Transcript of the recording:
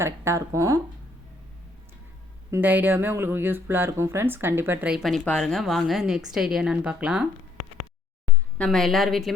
கரெக்டாக இருக்கும். இந்த ஐடியாவுமே உங்களுக்கு யூஸ்ஃபுல்லாக இருக்கும் ஃப்ரெண்ட்ஸ். கண்டிப்பாக ட்ரை பண்ணி பாருங்கள். வாங்க நெக்ஸ்ட் ஐடியா என்னென்னு பார்க்கலாம். நம்ம எல்லார் வீட்லேயுமே.